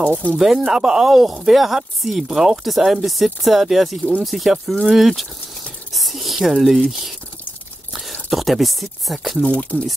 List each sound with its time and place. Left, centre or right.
0.1 s speech: left
0.4 s speech: centre
5.9 s a sound: centre
7.9 s speech: centre
9.4 s speech: left